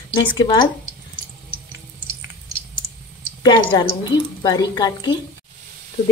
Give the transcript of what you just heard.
मैं इसके बाद प्याज डालूंगी बारीक काट के। तो।